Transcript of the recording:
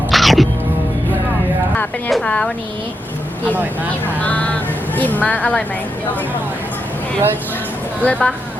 เป็นไงคะวันนี้กิน อร่อยมากค่ะ อิ่มมาก อร่อยไหม เลยปะ?